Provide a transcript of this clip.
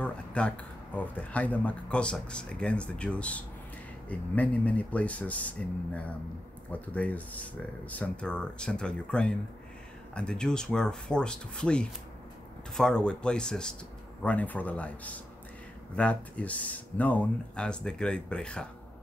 Attack of the Haidamak Cossacks against the Jews in many, many places in what today is central Ukraine, and the Jews were forced to flee to faraway places, running for their lives. That is known as the Great Brecha.